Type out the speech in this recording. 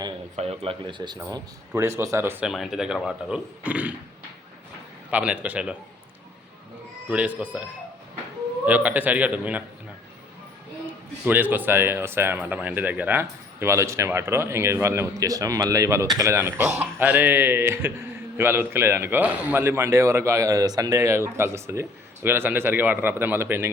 5 o'clock లేసేసినాము. 2 డేస్కి ఒకసారి వస్తాయి మా ఇంటి దగ్గర వాటరు. పాపని ఎత్తుకో శైలు. 2 డేస్కి వస్తాయి. అయ్యో, కట్టే సైడ్ కట్టు మీనా. 2 డేస్కి వస్తాయన్నమాట మా ఇంటి దగ్గర. ఇవాళ వచ్చినాయి వాటరు. ఇంకా ఇవాళనే ఉతికేసినాం. మళ్ళీ ఇవాళ ఉతకలేదు అనుకో, అరే ఇవాళ ఉతకలేదు అనుకో, మళ్ళీ మండే వరకు, సండే ఉతకాల్సి వస్తుంది. ఒకవేళ సండే సరిగ్గా వాటర్ రాకపోతే మళ్ళీ పెండింగ్.